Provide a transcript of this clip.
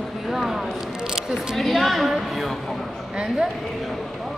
Jo. Se s'ke ndjenja për? Jo, po. Ende? Jo.